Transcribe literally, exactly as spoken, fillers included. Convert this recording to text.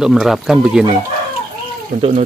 Untuk menerapkan begini. Untuk